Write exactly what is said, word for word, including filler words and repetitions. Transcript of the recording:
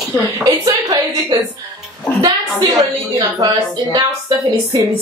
It's so crazy because Dad's team were leading at first, and now Stephanie's team is.